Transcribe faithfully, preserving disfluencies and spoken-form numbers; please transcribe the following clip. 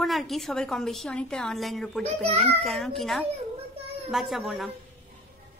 এখন আর কি সবাই কম বেশি অনেকটা অনলাইনের উপর ডিপেন্ডেন্ট, কেন কিনা বাঁচাবো না।